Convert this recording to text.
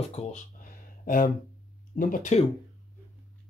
Of course. Number two.